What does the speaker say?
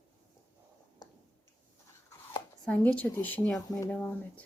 Sen geç hadi işini yapmaya devam et.